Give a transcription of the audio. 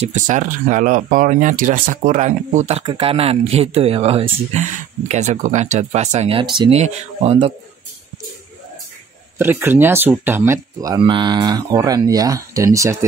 Besar, kalau powernya dirasa kurang putar ke kanan gitu ya Pak Bos. Cancel kokang sudah pasang ya. Di sini untuk triggernya sudah matte warna oranye ya, dan safety.